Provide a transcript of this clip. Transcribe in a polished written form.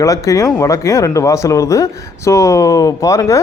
கிழக்கையும் வடக்கையும் ரெண்டு வாசல் வருது. ஸோ பாருங்கள்.